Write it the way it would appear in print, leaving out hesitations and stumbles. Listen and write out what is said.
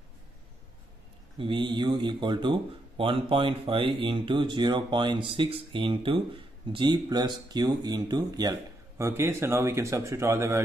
VU equal to 1.5 into 0.6 into G plus Q into L. Okay, so now we can substitute all the values.